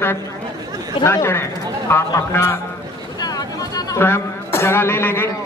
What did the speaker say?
ना चढ़े, आप अपना स्वयं जगह ले लेंगे।